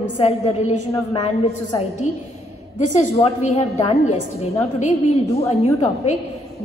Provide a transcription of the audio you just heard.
Himself, the relation of man with society. This is what we have done yesterday. Now today we'll do a new topic.